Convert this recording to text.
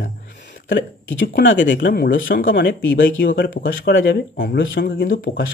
তাহলে কিছুক্ষণ আগে দেখলাম মূলদ সংখ্যা মানে P by Q আকারে প্রকাশ করা যাবে, অমূলদ সংখ্যা কিন্তু প্রকাশ।